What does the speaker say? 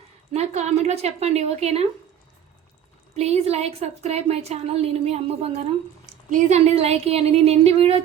నాకు కామెంట్లో చెప్పండి, ఓకేనా? Please like, subscribe my channel. నేను మీ అమ్మ బంగారం. ప్లీజ్ అండి, లైక్ చేయండి. నేను ఎన్ని వీడియో.